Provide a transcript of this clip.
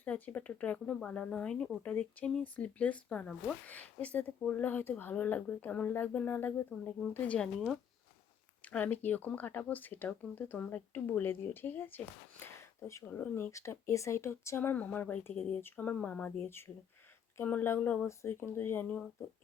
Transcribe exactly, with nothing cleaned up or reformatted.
আছে, বাট ওটা এখনও বানানো হয়নি। ওটা দেখছি আমি স্লিভলেস বানাবো, এর সাথে পরলে হয়তো ভালো লাগবে। কেমন লাগবে না লাগবে তোমরা কিন্তু জানিও, আর আমি কীরকম কাটাবো সেটাও কিন্তু তোমরা একটু বলে দিও, ঠিক আছে? তো চলো নেক্সট টাইম। এই শাড়িটা হচ্ছে আমার মামার বাড়ি থেকে দিয়েছিলো, আমার মামা দিয়েছিলো। কেমন লাগলো অবশ্যই কিন্তু জানিও। তো।